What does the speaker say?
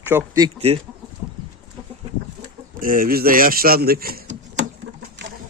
Çok dikti. Biz de yaşlandık.